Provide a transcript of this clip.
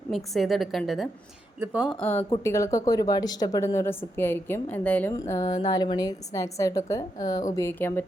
Mix ചെയ്തെടുക്കേണ്ടത്. ഇതിപ്പോൾ കുട്ടികൾക്കൊക്കെ ഒരുപാട് ഇഷ്ടപ്പെടുന്ന ഒരു റെസിപ്പി ആയിരിക്കും. എന്തായാലും 4 മണി സ്നാക്സായിട്ടൊക്കെ ഉപയോഗിക്കാൻ പറ്റും.